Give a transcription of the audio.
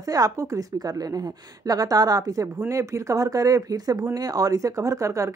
से आपको क्रिस्पी कर लेने हैं। लगातार आप इसे भूनें, फिर कवर करें, फिर से भूनें और इसे कवर कर कर।